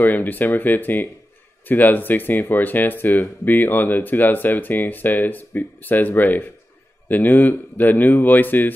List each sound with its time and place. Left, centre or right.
0.0 s speech: left